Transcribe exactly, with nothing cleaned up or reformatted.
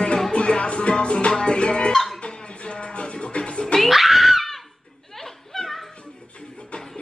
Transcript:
Me?